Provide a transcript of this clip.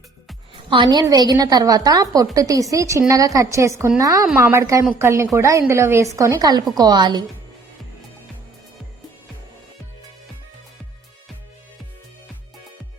Onion వేగిన తర్వాత పొట్టు తీసి చిన్నగా కట్ చేసుకున్న మామిడికాయ ముక్కల్ని కూడా ఇందులో వేసుకొని కలుపుకోవాలి.